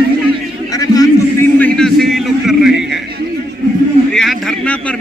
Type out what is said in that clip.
अरे बात तो 3 महीना से ये लोग कर रही है, यहाँ धरना पर।